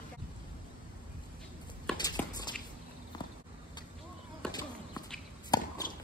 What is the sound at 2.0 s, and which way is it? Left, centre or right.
Walk, centre.